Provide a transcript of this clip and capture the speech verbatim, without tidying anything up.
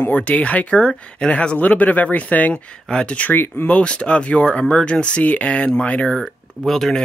Or day hiker, and it has a little bit of everything uh, to treat most of your emergency and minor wilderness.